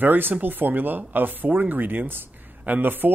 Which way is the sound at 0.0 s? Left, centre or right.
Right.